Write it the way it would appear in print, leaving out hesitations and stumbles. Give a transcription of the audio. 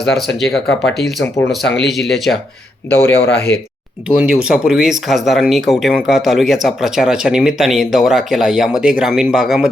खासदार संजय काका पाटील संपूर्ण सांगली जिल्ह्याच्या दौऱ्यावर आहेत. 2 दिवसापूर्वीच खासदारांनी कवठेमहांकाळ तालुक्याचा प्रचाराच्या निमित्ताने दौरा केला. यामध्ये ग्रामीण भागामध्ये.